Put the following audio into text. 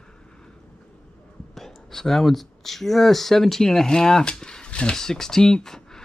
So that one's just 17 and a half and a 16th.